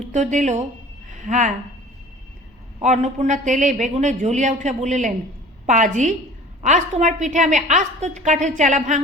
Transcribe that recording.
উত্তর দিল, হ্যাঁ। অন্নপূর্ণা তেলে বেগুনে জ্বলিয়া উঠিয়া বলিলেন, পাজি, আজ তোমার পিঠে আমি আস্ত কাঠের চেলা।